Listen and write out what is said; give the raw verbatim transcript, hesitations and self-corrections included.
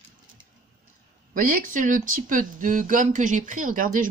Vous voyez que c'est le petit peu de gomme que j'ai pris. Regardez, je